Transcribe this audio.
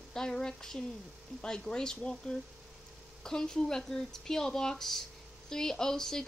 Direction by Grace Walker. Kung Fu Records, P.O. Box 306.